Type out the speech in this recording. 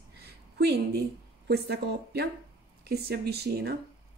Quindi questa coppia che si avvicina.